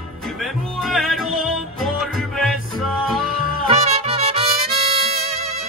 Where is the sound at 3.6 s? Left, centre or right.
Centre.